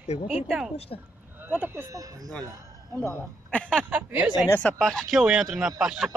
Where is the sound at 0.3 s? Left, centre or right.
Centre.